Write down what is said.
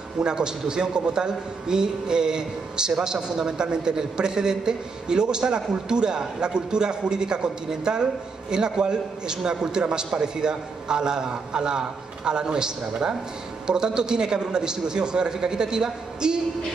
Una constitución como tal y se basa fundamentalmente en el precedente. Y luego está la cultura jurídica continental, en la cual es una cultura más parecida a la nuestra, ¿verdad? Por lo tanto, tiene que haber una distribución geográfica equitativa y